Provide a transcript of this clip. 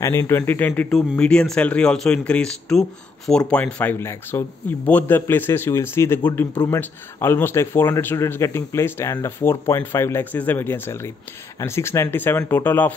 And in 2022, median salary also increased to 4.5 lakhs. So both the places you will see the good improvements, almost like 400 students getting placed, and 4.5 lakhs is the median salary. And 697 total of